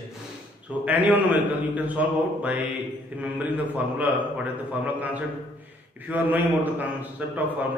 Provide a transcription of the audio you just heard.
So any one numerical you can solve out by remembering the formula. What is the formula concept? If you are knowing about the concept of formula.